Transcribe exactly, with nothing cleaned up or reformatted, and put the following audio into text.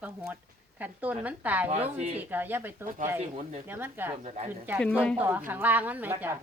ก็หดคันต้นมันตายลงสิก็อย่าไปตกใจเดี๋ยวมันก็ขึ้นจาก ขึ้นไหม ต้นต่อข้างล่างมันไหมจ้ะ